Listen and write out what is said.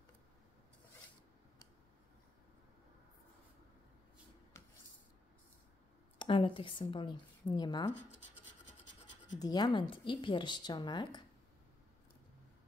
Ale tych symboli nie ma. Diament i pierścionek.